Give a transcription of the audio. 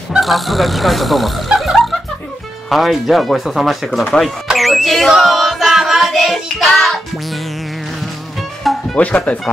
さすが機関車トーマス。はい、じゃあごちそうさましてください。ごちそうさまでした。美味しかったですか？